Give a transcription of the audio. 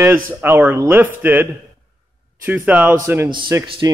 Is our lifted 2016